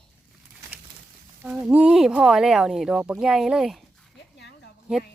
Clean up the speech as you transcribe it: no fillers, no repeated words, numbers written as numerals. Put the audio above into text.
เออ นี่พ้อแล้วนี่ ดอกบักใหญ่เลย เห็ดหยังดอกบักใหญ่ เห็ด